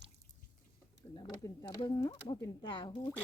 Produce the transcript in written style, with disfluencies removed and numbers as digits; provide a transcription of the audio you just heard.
เป็นบ่เป็นตาเบิ่งเนาะบ่เป็นตาฮู้